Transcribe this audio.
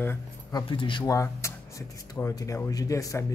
Rempli de joie. C'est extraordinaire. Aujourd'hui est samedi.